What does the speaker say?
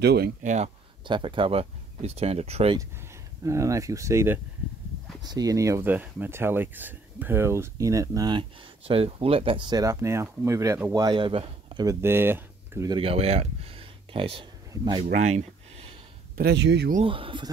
Doing our Tappit cover is turned a treat. I don't know if you'll see any of the metallics pearls in it. No. So we'll let that set up now. We'll move it out the way over there because we've got to go out in case it may rain. But as usual, for